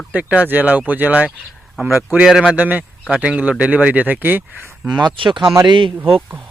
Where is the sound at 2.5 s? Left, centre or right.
Right.